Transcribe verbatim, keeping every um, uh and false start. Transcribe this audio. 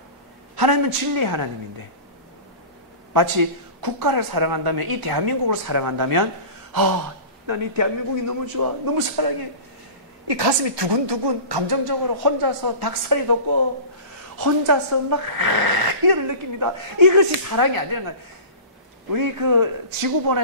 하나님은 진리의 하나님인데 마치 국가를 사랑한다면, 이 대한민국을 사랑한다면, 아, 난 이 대한민국이 너무 좋아, 너무 사랑해. 이 가슴이 두근두근 감정적으로 혼자서 닭살이 돋고 혼자서 막 희열을 느낍니다. 이것이 사랑이 아니라는 거예요. 우리 그 지구본에.